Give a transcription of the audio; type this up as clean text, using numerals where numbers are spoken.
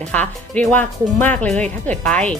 นะคะ เรียกว่าคุ้มมากเลยถ้าเกิดไป